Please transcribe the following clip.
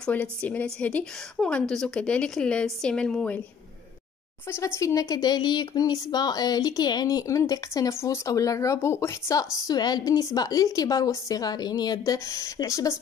على الاستعمالات هذه وغندوزو كذلك الاستعمال الموالي. فاش غتفيدنا كذلك بالنسبة اللي كيعاني من ضيق التنفس او الربو وحتى السعال بالنسبة للكبار والصغار. يعني هاد العشبه.